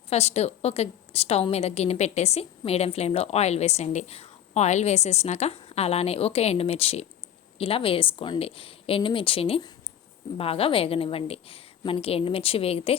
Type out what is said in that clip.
First ఒక stove మీద గిన్నె పెట్టేసి మీడియం ఫ్లేమ్లో ఆయిల్ వేసేయండి. ఆయిల్ వేసేసినాక అలానే ఒక ఎండుమిర్చి ఇలా వేసుకోండి. ఎండుమిర్చిని బాగా వేగనివ్వండి. మనకి ఎండుమిర్చి వేగితే